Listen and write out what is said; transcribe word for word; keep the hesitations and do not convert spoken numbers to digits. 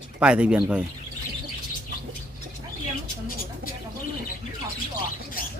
ป้ายทะเบียนข่อย นักเรียนมันก็รู้นักเรียนก็บ่รู้ผีเขาผีออกนี่แหละ